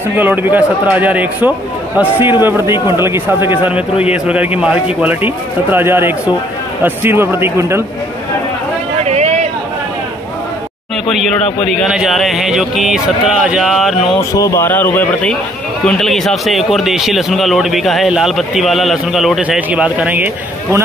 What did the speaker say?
लहसुन का लोड बिका 17,180 रुपये प्रति क्विंटल के हिसाब से किसान मित्रों। ये इस प्रकार की माल की क्वालिटी 17,180 रुपये प्रति क्विंटल। एक और ये लोड आपको दिखाने जा रहे हैं जो कि 17,912 रुपये प्रति क्विंटल के हिसाब से एक और देशी लहसुन का लोड बिका है। लाल पत्ती वाला लहसुन का लोड साइज की बात करेंगे। पुनः।